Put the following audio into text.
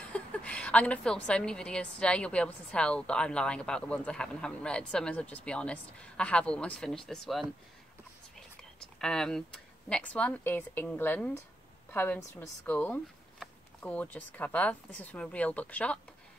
I'm going to film so many videos today, you'll be able to tell that I'm lying about the ones I have and haven't read, so I may as well just be honest. I have almost finished this one. It's really good. Next one is England, Poems from a School. Gorgeous cover. This is from a real bookshop.